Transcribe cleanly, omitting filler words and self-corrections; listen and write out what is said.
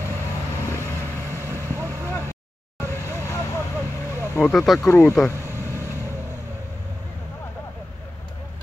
Вот это круто.